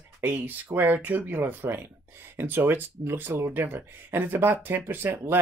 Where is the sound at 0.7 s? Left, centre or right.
Right.